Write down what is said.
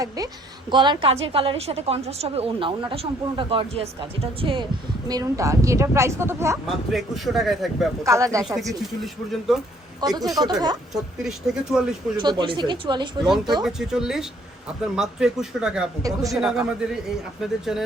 থাকবে। গলার কাজের কালারের সাথে কন্ট্রাস্ট হবে ওড়না, ওড়নাটা সম্পূর্ণটা গর্জিয়াস কাজ। এটা হচ্ছে মেরুনটা কি। এটার প্রাইস কত ভাইয়া? মাত্র 2100 টাকায় থাকবে আপু। Colour 36 থেকে দেখাচ্ছি। 46 পর্যন্ত। কত থেকে কত ভাইয়া? 36 থেকে 44 পর্যন্ত। 36 থেকে 44 পর্যন্ত। লং থাকবে 46। আপনার মাত্র 2100 টাকা আপু। কতদিন আগে 2100 টাকা। আমাদের এই আপনাদের চ্যানেল।